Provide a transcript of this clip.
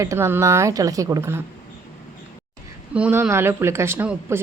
ഇട്ട് നന്നായിട്ട് ഇളക്കി കൊടുക്കണം. 3-4 പുളിക്കഷ്ണം ഉപ്പ്.